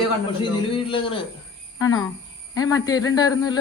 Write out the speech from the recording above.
പക്ഷെ ഇതില് വീട്ടിലെങ്ങനെ? ആണോ? മറ്റേലുണ്ടായിരുന്നല്ലോ.